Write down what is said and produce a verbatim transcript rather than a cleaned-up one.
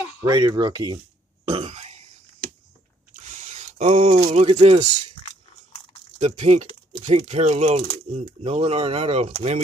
Rated rookie. Oh, look at this. The pink, pink parallel Nolan Arenado. Man, we